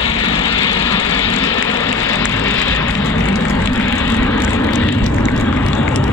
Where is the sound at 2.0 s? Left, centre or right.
Centre.